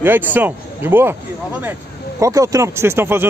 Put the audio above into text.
E aí, Tição, de boa? Novamente. Qual que é o trampo que vocês estão fazendo?